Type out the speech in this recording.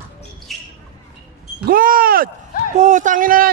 Good! Putang ina!